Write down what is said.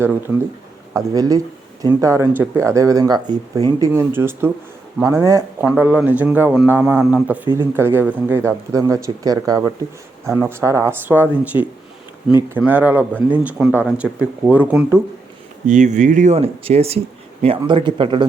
జరుగుతుంది. అది వెళ్ళి తింటారని చెప్పి, అదేవిధంగా ఈ పెయింటింగ్ని చూస్తూ మనమే కొండల్లో నిజంగా ఉన్నామా అన్నంత ఫీలింగ్ కలిగే విధంగా ఇది అద్భుతంగా చెక్కారు. కాబట్టి దాన్ని ఒకసారి ఆస్వాదించి మీ కెమెరాలో బంధించుకుంటారని చెప్పి కోరుకుంటూ ఈ వీడియోని చేసి మీ అందరికీ పెట్టడం.